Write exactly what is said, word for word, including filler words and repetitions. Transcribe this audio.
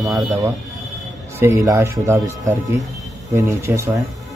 मार दवा से इलाज शुदा बिस्तर की के नीचे सोएं।